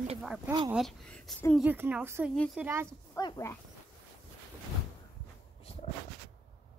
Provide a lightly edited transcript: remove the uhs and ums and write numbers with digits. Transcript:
Of our bed, and you can also use it as a footrest.